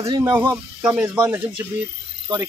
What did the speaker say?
नाज़रीन, मैं हूँ आपका मेज़बान नजम शब्बीर।